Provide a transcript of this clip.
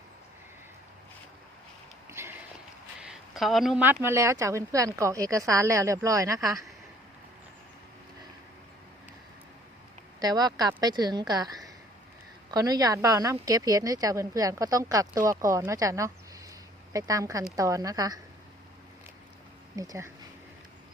เขาอนุมัติมาแล้วจากเพื่อนๆกรอกเอกสารแล้วเรียบร้อยนะคะ แต่ว่ากลับไปถึงกะ ขออนุญาตบ่าวนำเก็บเห็ดนี่จ้ะเพื่อนๆก็ต้องกักตัวก่อนเนาะจ้ะเนาะ ไปตามขั้นตอนนะคะ นี่จ้ะ